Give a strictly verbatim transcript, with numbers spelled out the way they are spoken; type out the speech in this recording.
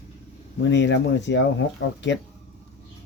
มื้อนี้ละมื้อสิเอาหกเอาเจ็ด